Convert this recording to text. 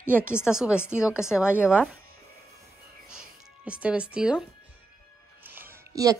Y aquí está su vestido que se va a llevar. Este vestido. Y aquí